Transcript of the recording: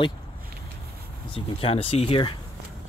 As you can kind of see here.